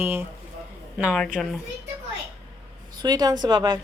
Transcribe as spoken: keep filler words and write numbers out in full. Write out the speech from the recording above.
নিয়ে নেওয়ার জন্য। সুইট আনছে বাবা।